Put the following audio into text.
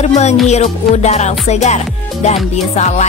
Menghirup udara segar dan bisa.